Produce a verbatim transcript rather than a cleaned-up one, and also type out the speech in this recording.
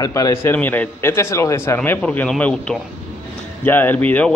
Al parecer, mire, este se los desarmé porque no me gustó. Ya el video.